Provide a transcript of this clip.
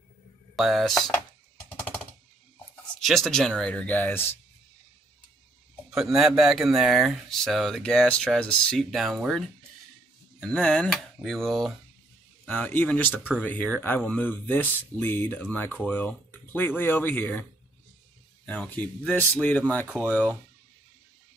Glass. It's just a generator, guys. Putting that back in there so the gas tries to seep downward. And then we will, even just to prove it here, I will move this lead of my coil completely over here. And I'll keep this lead of my coil.